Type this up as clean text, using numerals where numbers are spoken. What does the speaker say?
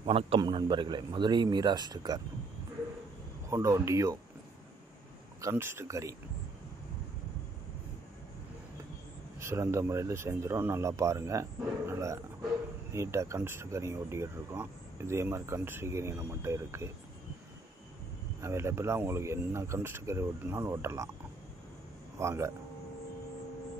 வணக்கம் நண்பர்களே, Madurai Meera sticker Honda deo கன் stickering சிறந்த முறையில் செஞ்சிடும். நல்லா பாருங்கள், நல்லா நீட்டாக கன் ஸ்டிக்கரிங் ஒட்டிக்கிட்டு இருக்கோம். இதே மாதிரி கன் ஸ்டிக்கரிங் நம்மகிட்ட இருக்குது அவைலபிளாக. உங்களுக்கு என்ன கன் ஸ்டிக்கர் ஒட்டினாலும் ஒட்டலாம். வாங்க.